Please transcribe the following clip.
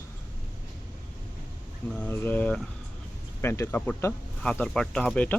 আপনার প্যান্টের কাপড়টা, হাতার পার্টটা হবে এটা।